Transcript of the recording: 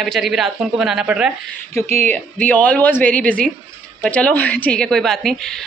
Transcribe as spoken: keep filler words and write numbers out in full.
बेचारी भी रात को उनको बनाना पड़ रहा है क्योंकि we all was very busy. पर चलो ठीक है, कोई बात नहीं।